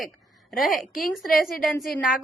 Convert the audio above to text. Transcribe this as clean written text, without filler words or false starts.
રહે Kings residency.